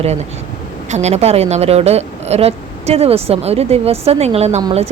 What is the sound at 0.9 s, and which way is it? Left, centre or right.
A woman's voice, right.